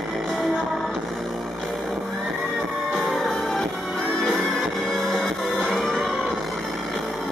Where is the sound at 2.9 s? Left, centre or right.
Centre.